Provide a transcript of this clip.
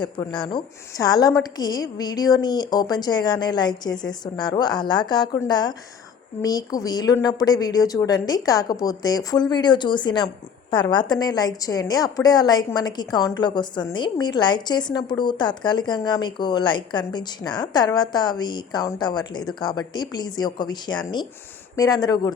చెప్పున్నాను. చాలా మటుకి వీడియోని ఓపెన్ చేయగానే లైక్ చేసేస్తున్నారు. అలా కాకుండా మీకు వీలున్నప్పుడే వీడియో చూడండి. కాకపోతే ఫుల్ వీడియో చూసిన తర్వాతనే లైక్ చేయండి. అప్పుడే ఆ లైక్ మనకి కౌంట్లోకి వస్తుంది. మీరు లైక్ చేసినప్పుడు తాత్కాలికంగా మీకు లైక్ కనిపించిన తర్వాత అవి కౌంట్ అవ్వట్లేదు. కాబట్టి ప్లీజ్ ఈ యొక్క విషయాన్ని మీరందరూ.